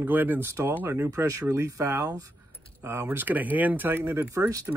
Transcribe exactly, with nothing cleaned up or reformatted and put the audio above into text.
Go ahead and install our new pressure relief valve. Uh, we're just gonna hand tighten it at first to